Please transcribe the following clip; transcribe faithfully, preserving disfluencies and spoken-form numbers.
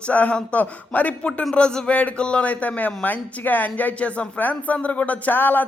ఉత్సాహంతో మరి పుట్టినరోజు వేడుకల్లోనైతే మేము మంచిగా ఎంజాయ్ చేసాం. ఫ్రెండ్స్ అందరూ కూడా చాలా.